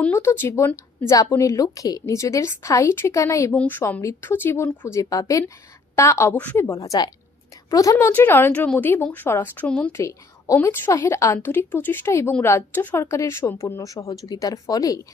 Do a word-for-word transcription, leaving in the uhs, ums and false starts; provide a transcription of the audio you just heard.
উন্নত জীবন যাপনের লক্ষ্যে নিজেদের স্থায়ী ঠিকানা এবং সমৃদ্ধ জীবন খুঁজে পাবেন, তা অবশ্যই বলা যায়। প্রধানমন্ত্রী নরেন্দ্র মোদী এবং স্বরাষ্ট্রমন্ত্রী অমিত শাহের আন্তরিক প্রচেষ্টা এবং রাজ্য সরকারের সম্পূর্ণ সহযোগিতার ফলেই।